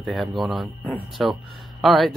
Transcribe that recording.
They have going on. So, all right.